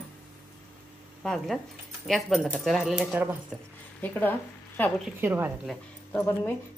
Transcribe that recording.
भाजल्यात, gas बंद करायचं, राहिलेल्या याच्यावर भाजतात. इकडं शाबूची खीर व्हायला लागली, तो पण मी.